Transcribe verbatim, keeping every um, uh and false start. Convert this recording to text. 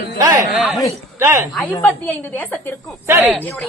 ஏய், ஏய். ஐம்பத்தி ஐந்து தேசத்திற்கும் சரி. என்னுடைய.